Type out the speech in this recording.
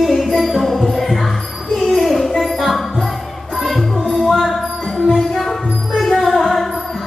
จะจูบ พี่จะจับ พี่กลัว ไม่ยับไม่เยิน